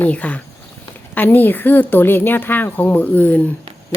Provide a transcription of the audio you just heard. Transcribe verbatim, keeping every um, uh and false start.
นี่ค่ะ อันนี้คือตัวเลขแนวทางของมืออื่น